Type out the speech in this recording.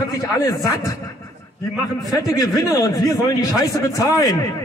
Sich alle satt. Die machen fette Gewinne und wir sollen die Scheiße bezahlen.